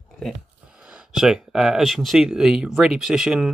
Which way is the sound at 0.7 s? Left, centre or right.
Centre.